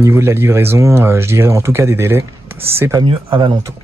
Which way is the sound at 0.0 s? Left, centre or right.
Centre.